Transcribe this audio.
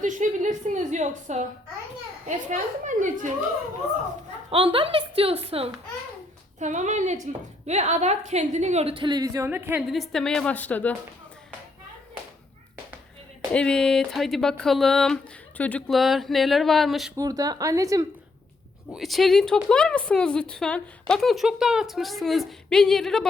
Düşebilirsiniz yoksa. Anne. Efendim anneciğim. Ondan mı istiyorsun? Tamam anneciğim. Ve Arat kendini gördü televizyonda, kendini istemeye başladı. Evet, haydi bakalım. Çocuklar, neler varmış burada? Anneciğim, bu içeriği toplar mısınız lütfen? Bakın çok dağıtmışsınız. Ben yerlere